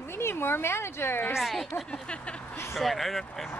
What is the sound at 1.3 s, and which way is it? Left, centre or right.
Speech, centre.